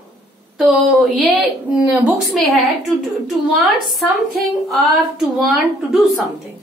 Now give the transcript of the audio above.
तो ये बुक्स में है to want something or to want to do something.